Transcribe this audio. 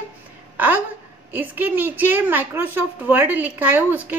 अब इसके नीचे माइक्रोसॉफ्ट वर्ड लिखा है, उसके।